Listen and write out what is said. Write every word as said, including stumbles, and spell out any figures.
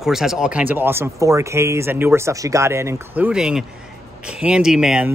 Of course, has all kinds of awesome four Ks and newer stuff she got in, including Candyman.